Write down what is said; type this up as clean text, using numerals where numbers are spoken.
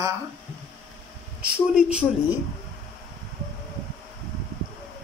Truly, truly.